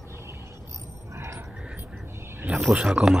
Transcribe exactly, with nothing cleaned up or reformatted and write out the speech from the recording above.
La puso ακόμα.